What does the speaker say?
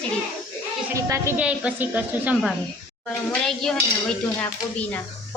ખીચડી પાકી જાય પછી કરશું સંભારો. મોરાઈ ગયો હોય ને, વધ્યો હે આ કોબીના.